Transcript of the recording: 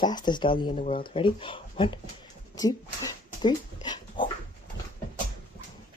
Fastest doggy in the world. Ready? 1, 2, 3.